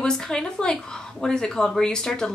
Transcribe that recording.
It was kind of like, what is it called, where you start to